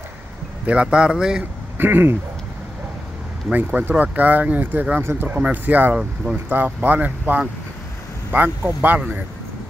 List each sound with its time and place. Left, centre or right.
0.7 s speech: right
1.8 s speech: right
3.5 s speech: right
5.0 s speech: right
5.4 s speech: right